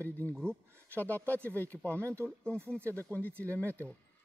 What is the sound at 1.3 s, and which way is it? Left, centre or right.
Speech, left.